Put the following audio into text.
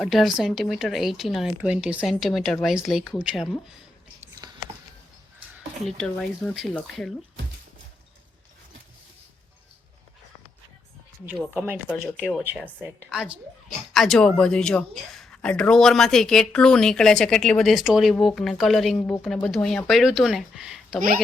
18 centimetre, 18 અને 20 centimetre wise લખ્યું છે આમાં, લીટર વાઇઝ નથી લખેલું. જુઓ, કમેન્ટ કરજો કેવો છે આ સેટ. આ જુઓ બધું, જો આ ડ્રોવરમાંથી કેટલું નીકળે છે, કેટલી બધી સ્ટોરી બુક ને કલરિંગ બુક ને બધું અહીંયા પડ્યું હતું ને, તો મેં.